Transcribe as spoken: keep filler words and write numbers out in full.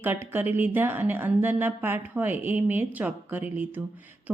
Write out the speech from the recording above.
Cut કરી લીધા અને અંદરના પાર્ટ હોય એ મેં ચોપ કરી લીધું. તો.